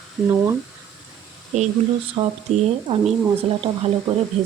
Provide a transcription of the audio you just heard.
নুন, এইগুলো সব দিয়ে আমি মশলাটা ভালো করে ভেজে।